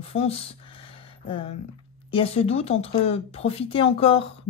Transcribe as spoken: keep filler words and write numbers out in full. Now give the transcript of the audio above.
Fonce. Euh, il y a ce doute entre profiter encore.